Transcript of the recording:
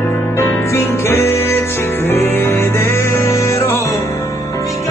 Finché ci crederò.